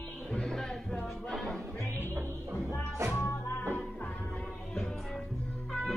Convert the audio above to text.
The troubled dreams are all I find.